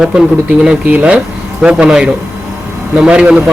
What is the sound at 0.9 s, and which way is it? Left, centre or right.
Speech, centre.